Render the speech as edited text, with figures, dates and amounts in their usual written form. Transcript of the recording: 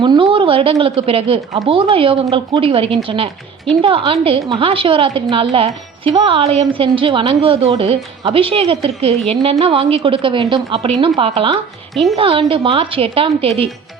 300 வருடங்களுக்கு பிறகு அபூர்வ யோகங்கள் கூடி வருகின்றன. இந்த ஆண்டு மகா சிவராத்திரி நாளில் சிவ ஆலயம் சென்று வணங்குவதோடு அபிஷேகத்திற்கு என்னென்ன வாங்கி கொடுக்க வேண்டும் அப்படின்னு பார்க்கலாம். இந்த ஆண்டு மார்ச் 8ஆம் தேதி.